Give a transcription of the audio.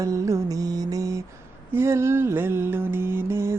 ನೀನೇ, ಎಲ್ಲೆಲ್ಲೂ ನೀನೇ.